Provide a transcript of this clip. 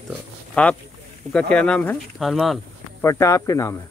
तो आपका क्या नाम है? हनुमान। पट्टा आपके नाम है?